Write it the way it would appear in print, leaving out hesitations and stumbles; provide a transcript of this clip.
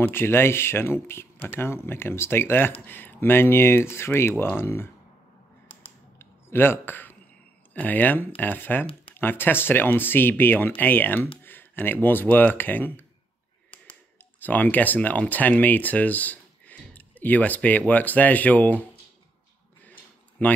Modulation, oops, back out, make a mistake there. Menu 3-1. Look, AM, FM. I've tested it on CB on AM and it was working. So I'm guessing that on 10 meters USB it works. There's your nice.